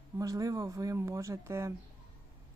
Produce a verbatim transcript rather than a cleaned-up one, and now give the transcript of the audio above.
Можливо, ви можете.